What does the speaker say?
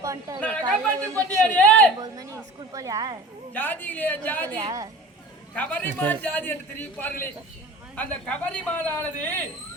நான் அகப்பட்டுக் கொண்டேனே. 9 மணி ஸ்கூல் போலியா? ஜாதியிலே ஜாதி கவரிமான் ஜாதி என்று தெரிவிப்பார்களே, அந்த கவரிமானானது.